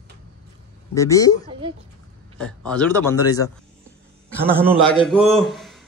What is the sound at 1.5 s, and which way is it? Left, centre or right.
Speech, centre.